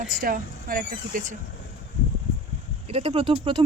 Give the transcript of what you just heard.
পাঁচটা আর একটা ফুটেছে। এটাতে প্রথম প্রথম।